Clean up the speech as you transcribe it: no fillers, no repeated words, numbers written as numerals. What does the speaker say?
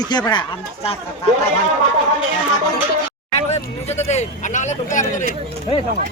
কে।